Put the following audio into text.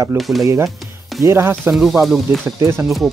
आप लोग को लगेगा। ये रहा सनरूफ, आप लोग देख सकते हैं सनरूफ।